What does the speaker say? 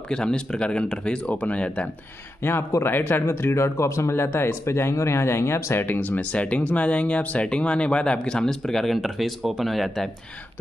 आपके सामने इस प्रकार का इंटरफेस ओपन हो जाता है। यहाँ आपको राइट साइड में 3 डॉट का ऑप्शन मिल जाता है, इस पे जाएंगे और यहाँ जाएंगे आप सेटिंग्स में। सेटिंग्स में आ जाएंगे आप। सेटिंग में आने के बाद आपके सामने इस प्रकार का इंटरफेस ओपन हो जाता है। तो